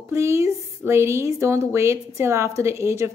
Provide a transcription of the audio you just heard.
Please, ladies, don't wait till after the age of